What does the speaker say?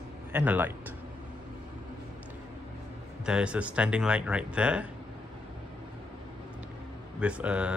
And a light. There is a standing light right there with a